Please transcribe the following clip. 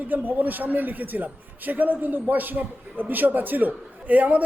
বিজ্ঞান ভবনের সামনে লিখেছিলাম, সেখানেও কিন্তু বয়সসীমা বিষয়টা ছিল। এই আমাদের।